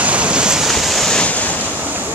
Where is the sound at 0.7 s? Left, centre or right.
Centre.